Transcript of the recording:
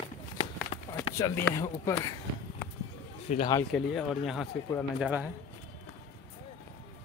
और चल दिए हैं ऊपर फ़िलहाल के लिए। और यहाँ से पूरा नज़ारा है।